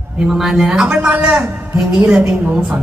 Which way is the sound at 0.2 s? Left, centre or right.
Centre.